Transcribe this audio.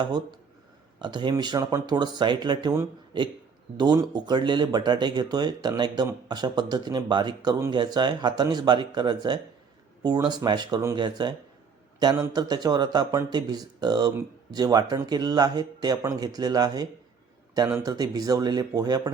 आहोत. आता हे मिश्रण आपण थोडं साईडला ठेवून एक दोन उकडलेले बटाटे घेतोय. त्यांना एकदम अशा पद्धतीने बारीक करून घ्यायचं आहे. हातानेच बारीक करायचं आहे, पूर्ण स्मॅश करून घ्यायचं आहे. त्यानंतर त्याच्यावर आता आपण ते जे वाटण केलेलं आहे ते आपण घेतलेलं आहे. त्यानंतर ते भिजवलेले पोहे आपण.